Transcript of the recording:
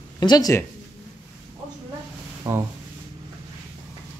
괜찮지? 어, 줄래? 어.